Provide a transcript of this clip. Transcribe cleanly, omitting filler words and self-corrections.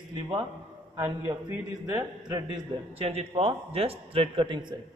Lever, and here feed is there, thread is there. Change it for just thread cutting side.